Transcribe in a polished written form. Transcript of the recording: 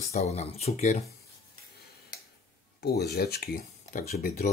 Zostało nam cukier, pół łyżeczki, tak żeby